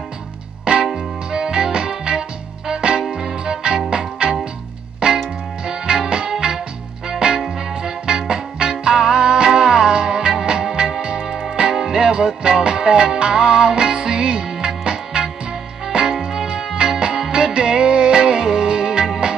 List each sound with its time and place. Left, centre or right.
0.9 s music: right
11.7 s music: centre